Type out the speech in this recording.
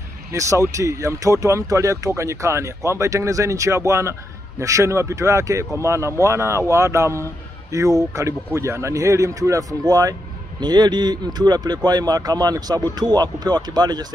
Ni sauti ya mtoto wa mtu aliye kutoka nyikani, kwamba itengenezeni njia ya Bwana, nyosheni mapito yake, kwa maana mwana wa Adamu yu karibu kuja. Na ni heri mtu yule afungwaye, ni heri mtu yule apelekwaye mahakamani kwa sababu tu akupewa kibali cha.